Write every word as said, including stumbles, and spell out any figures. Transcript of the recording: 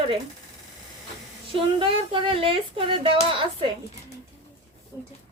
সুন্দর করে লেস করে দেওয়া আছে।